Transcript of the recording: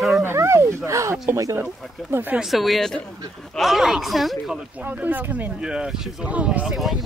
Oh my god, that feels so weird. Do you like some? Who's coming? Yeah, she's on.